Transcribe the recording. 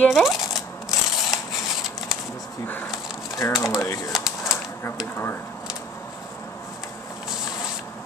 Get it? Just keep tearing away here. I got the card.